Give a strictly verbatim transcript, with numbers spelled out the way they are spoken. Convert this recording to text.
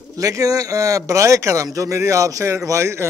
लेकिन बराए करम जो मेरी आपसे एडवाइस।